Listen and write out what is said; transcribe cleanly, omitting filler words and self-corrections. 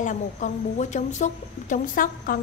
Là một con búa chống sốc con.